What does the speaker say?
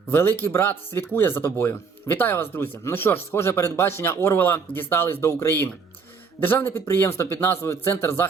Великий брат слідкує за тобою. Вітаю вас, друзі. Ну що ж, схоже, передбачення Орвелла дістались до України. Державне підприємство під назвою Центр захисту.